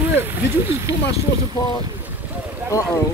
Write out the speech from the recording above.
Did you just pull my shorts apart? Uh-oh.